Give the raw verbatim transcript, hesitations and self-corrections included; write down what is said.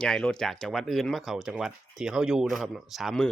ย้ายรถจากจังหวัดอื่นมาเข้าจังหวัดที่เฮาอยู่เนาะครับเนาะสามมื้อ